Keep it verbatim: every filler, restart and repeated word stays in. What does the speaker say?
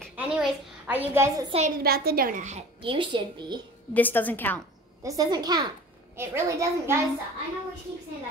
Anyways, are you guys excited about the donut hut? You should be. This doesn't count. This doesn't count. It really doesn't, guys. I know we keep saying that.